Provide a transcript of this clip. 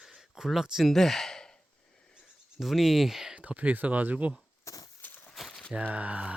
군락지인데 눈이 덮여 있어가지고, 야.